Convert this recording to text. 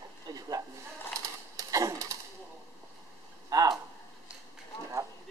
ก็อยู่หลัง อ้าว ครับ